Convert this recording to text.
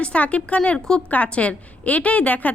সাকিব খানের খুব কাছের, এটাই দেখা।